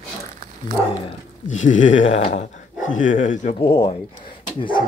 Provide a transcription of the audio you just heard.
Yeah, yeah, yeah, he's a boy. Yes,